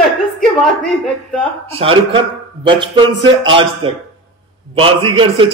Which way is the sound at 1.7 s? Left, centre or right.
Centre.